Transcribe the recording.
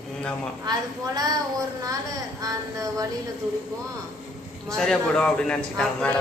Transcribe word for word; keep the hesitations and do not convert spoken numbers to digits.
ம் ஆமாம். அது போல் ஒரு நாள் அந்த வலியில் துடிப்போம், சரியா போயிடும் அப்படின்னு நினச்சிக்கிட்டாங்க மேடம்.